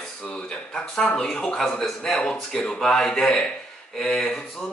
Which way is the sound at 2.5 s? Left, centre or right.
Centre.